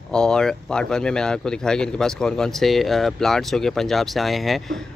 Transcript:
और पार्ट 1 में मैंने आपको दिखाया कि इनके पास कौन कौन से प्लांट्स जो कि पंजाब से आए हैं।